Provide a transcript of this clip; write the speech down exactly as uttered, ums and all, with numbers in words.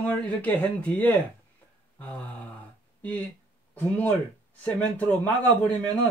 이렇게 한 뒤에 아, 이 구멍을 세멘트로 막아버리면은.